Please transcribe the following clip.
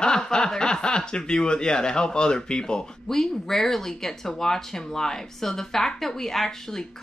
Help others. To be with, yeah, to help other people. We rarely get to watch him live. So the fact that we actually